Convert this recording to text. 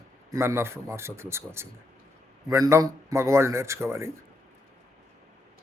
Men are from మార్స్లో తెలుసుకోవాల్సింది. వినడం మగవాళ్ళు నేర్చుకోవాలి.